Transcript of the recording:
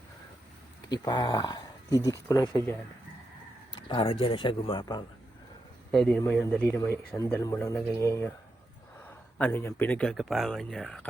Didikit ko lang siya dyan. Para dyan na siya gumapang. Kaya di naman yung dali naman yung isandal mo lang na ganyan yung ano niya, pinagagapangan niya.